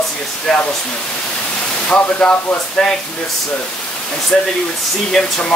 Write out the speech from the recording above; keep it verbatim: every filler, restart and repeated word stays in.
Establishment. Papadopoulos thanked Mifsud and said that he would see him tomorrow.